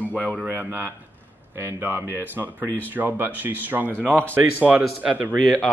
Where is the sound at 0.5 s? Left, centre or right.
Right.